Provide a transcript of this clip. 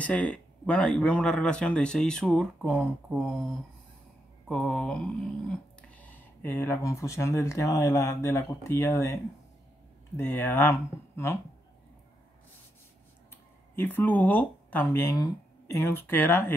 Bueno, ahí vemos la relación de ese Isur con la confusión del tema de la costilla de Adán, ¿no? Y flujo también en euskera.